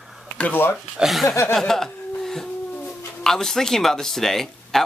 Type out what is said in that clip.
Good luck. I was thinking about this today. At